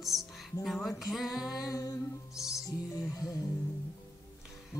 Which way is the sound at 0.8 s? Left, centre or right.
Centre.